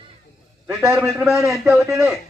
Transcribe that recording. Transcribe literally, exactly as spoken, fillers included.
Retire military man यांच्या वतीने.